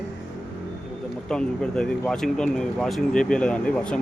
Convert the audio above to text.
మొత్తం చూపెడుతుంది. వాషింగ్ చేపించలేదండి, వర్షం.